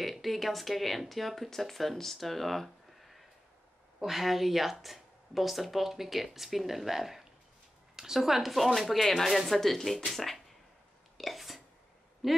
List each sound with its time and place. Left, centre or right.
0.0 s a woman's voice: centre
11.1 s whispering: centre
12.2 s a man's voice: centre